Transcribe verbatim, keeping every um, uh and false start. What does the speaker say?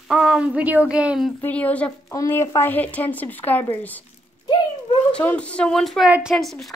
um video game videos if only if I hit ten subscribers. Dang, bro. So, so once we're at ten subscribers.